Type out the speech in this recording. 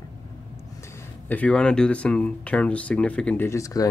If you want to do this in terms of significant digits, because I